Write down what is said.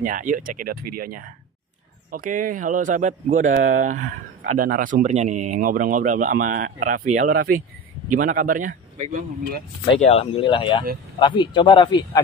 Yuk cek it out videonya. Oke, halo sahabat, gue udah ada narasumbernya nih, ngobrol-ngobrol sama Raffi. Halo Raffi, gimana kabarnya? Baik bang, alhamdulillah. Baik ya, alhamdulillah ya. Raffi, coba Raffi.